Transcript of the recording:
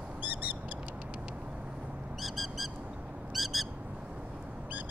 (no speech)